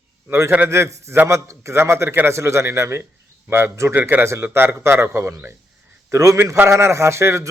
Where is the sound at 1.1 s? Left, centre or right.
Right.